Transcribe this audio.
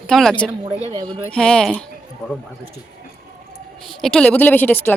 কেমন লাগছে? মরে যাবে। হ্যাঁ, একটু লেবু দিলে বেশি টেস্ট লাগবে।